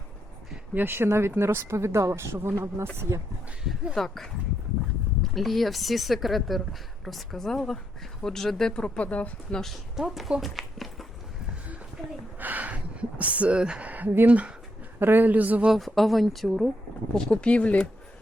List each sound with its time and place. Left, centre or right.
0.7 s speech: right
3.1 s speech: right
3.9 s speech: centre
8.8 s speech: left
9.5 s speech: centre
10.0 s speech: centre
10.4 s a sound: centre
12.4 s gasp: right
13.8 s a sound: right
14.3 s speech: right
14.9 s speech: right
15.7 s speech: centre
17.2 s speech: centre